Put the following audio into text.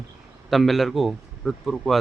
ತಮ್ಮೆಲ್ಲರಿಗೂ ಹೃತ್ಪೂರ್ವಕವಾದ.